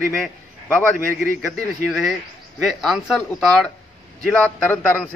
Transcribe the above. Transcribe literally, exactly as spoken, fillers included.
में बाबा अजमेर गिरी गद्दी नशीन रहे। वे आंसल उताड़ जिला तरन तारण से।